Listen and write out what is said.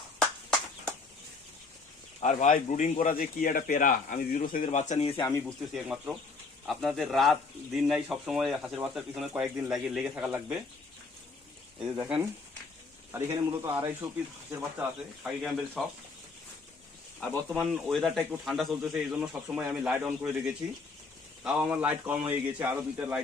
আর ভাই ব্রুডিং করা যে কি একটা পেরা, আমি জিরো সাইজের বাচ্চা নিয়েছি, আমি বুঝতেছি একমাত্র। আপনাদের রাত দিন নাই, সবসময় হাঁসের বাচ্চার পিছনে কয়েকদিন লেগে লেগে থাকা লাগবে। এই যে দেখেন, আর এখানে মূলত 250 পিস হাঁসের বাচ্চা আছে, খাকি ক্যাম্বেল সব। আর বর্তমান ওয়েদারটা একটু ঠান্ডা চলতেছে, এই জন্য সবসময় আমি লাইট অন করে রেখেছি। তাও আমার লাইট কম হয়ে গেছে, আরো দুইটা লাইট।